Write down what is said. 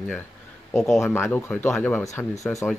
嘅。我過去買到佢都係因為個參展商，所以。